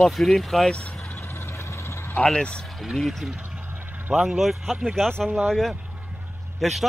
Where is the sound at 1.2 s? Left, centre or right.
Left.